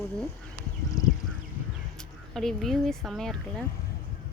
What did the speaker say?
போகுது. அப்படியே வியூவே செம்மையாக இருக்குல்ல.